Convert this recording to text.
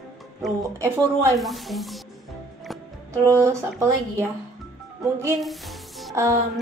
Evo Ruai maksudnya. Terus apa lagi ya? Mungkin.